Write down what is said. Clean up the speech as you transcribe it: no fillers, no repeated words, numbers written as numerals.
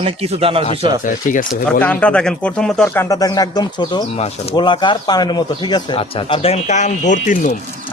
অনেক কিছু জানার বিষয় আছে। ঠিক আছে ভাই, আর কানটা দেখেন, প্রথমত আর কানটা দেখেন একদম ছোট, গোলাকার পানের মতো, ঠিক আছে। আর দেখেন কান ভর্তি নোম।